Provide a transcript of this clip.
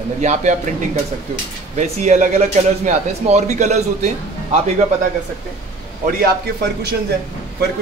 अंदर यहाँ पे आप प्रिंटिंग कर सकते हो। वैसे ही अलग अलग कलर्स में आता है, इसमें और भी कलर्स होते हैं, आप एक बार पता कर सकते हैं। और ये आपके फर कुशन्स हैं, फर।